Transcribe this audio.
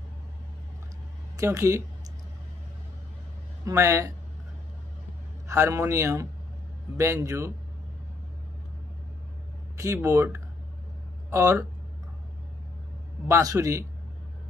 क्योंकि मैं हारमोनियम, बेंजू, कीबोर्ड और बांसुरी।